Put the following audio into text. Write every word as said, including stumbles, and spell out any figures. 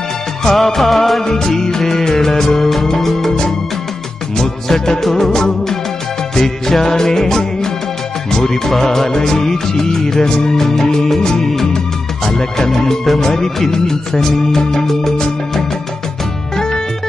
ఆపాలి ఈ వేళలో ముచ్చటతో తెచ్చానే మురిపాల ఈ చీరని అలకంత మరిపించని.